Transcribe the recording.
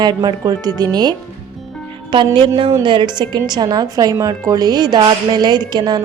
Add ಮಾಡ್ಕೊಳ್ತಿದ್ದೀನಿ. ಪನ್ನೀರ್ನ ಒಂದು 2 second ಚೆನ್ನಾಗಿ fry ಮಾಡ್ಕೊಳ್ಳಿ. ಇದಾದಮೇಲೆ ಇದಕ್ಕೆ ನಾನು